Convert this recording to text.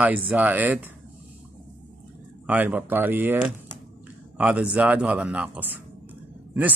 هاي الزائد، هاي البطارية، هذا الزائد وهذا الناقص.